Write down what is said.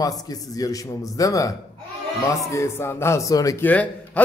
Maskesiz yarışmamız değil mi? Evet. Maske yasağından sonraki.